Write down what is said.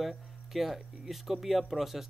है कि इसको भी आप प्रोसेस।